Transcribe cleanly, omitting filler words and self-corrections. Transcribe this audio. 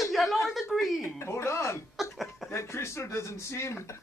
Yellow and the green. Hold on. That crystal doesn't seem.